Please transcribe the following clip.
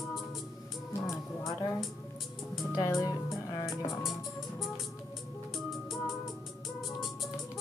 Like water to dilute, or do you want more?